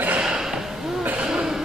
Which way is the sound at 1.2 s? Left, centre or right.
Right.